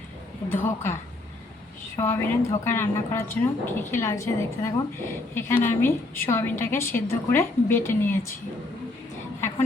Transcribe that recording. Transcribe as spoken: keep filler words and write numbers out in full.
ধোকা। সোয়াবিনের ধোকা রান্না করার জন্য কী কী লাগছে দেখতে থাকুন। এখানে আমি সোয়াবিনটাকে সেদ্ধ করে বেটে নিয়েছি। এখন।